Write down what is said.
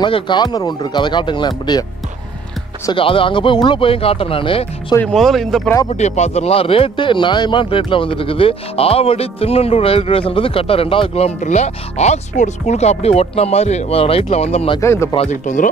எனக்கு கார்னர் ஒன்று இருக்குது, அதை காட்டுங்களேன் அப்படியே. ஸோ அது அங்கே போய் உள்ளே போய் காட்டுறேன் நான். ஸோ முதல்ல இந்த ப்ராப்பர்ட்டியை பார்த்துடலாம். ரேட்டு நியாயமான ரேட்டில் வந்துட்டு இருக்குது. ஆவடி திருநின்றவூர் ரயில்வே ஸ்டேஷன்றது கரெக்டாக 2வது கிலோமீட்டரில் ஆக்ஸ்போர்ட் ஸ்கூலுக்கு அப்படியே ஒட்டின மாதிரி ரைட்டில் வந்தோம்னாக்கா இந்த ப்ராஜெக்ட் வந்துடும்.